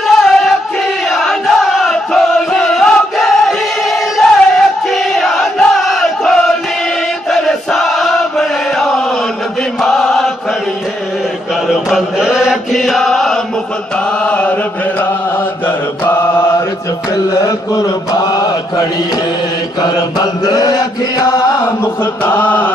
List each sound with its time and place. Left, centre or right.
0.2 s music: centre
1.1 s battle cry: centre
7.2 s chant: centre
11.7 s chant: centre
14.2 s chant: centre
18.1 s mantra: left
22.2 s mantra: left